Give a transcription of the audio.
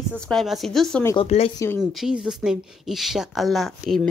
Subscribe as you do so. May God bless you in Jesus' name. Inshallah. Amen.